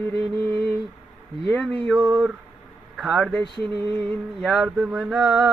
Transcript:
Birini yemiyor, kardeşinin yardımına.